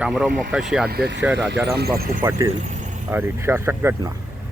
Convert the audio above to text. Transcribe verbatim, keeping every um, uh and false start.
शामराव मोकाशी, अध्यक्ष, राजाराम बापू पाटील अ, रिक्षा संघटना.